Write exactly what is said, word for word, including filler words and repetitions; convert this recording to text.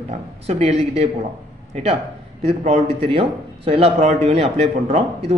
So இப்படி எழுதிக்கிட்டே போகலாம், ரைட்டா? இதுக்கு ப்ராபபிலிட்டி தெரியும். ஸோ எல்லா ப்ராபபிலிட்டிகளையும் அப்ளை பண்ணுறோம். இது.